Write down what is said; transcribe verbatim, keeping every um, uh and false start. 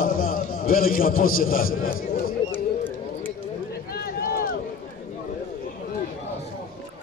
Velika posjeta.